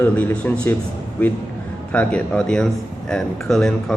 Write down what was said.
Relationships with target audience and current.